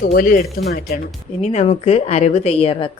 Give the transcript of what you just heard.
തോല് എടുത്ത് മാറ്റണം. ഇനി നമുക്ക് അരവ് തയ്യാറാക്കാം.